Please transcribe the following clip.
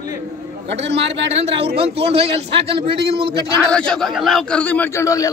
ಕಟ್ಕೊಂಡು ಮಾರಬೇಡ್ರಿ ಅಂದ್ರೆ ಅವ್ರು ಬಂದು ತೊಗೊಂಡು ಹೋಗಿ ಅಲ್ಲಿ ಸಾಕನ್ ಬಿಲ್ಡಿಂಗ್ ಮುಂದೆ ಕಟ್ಕೊಂಡು ಎಲ್ಲ ಖರೀದಿ ಮಾಡ್ಕೊಂಡು ಹೋಗ್ಲಿ.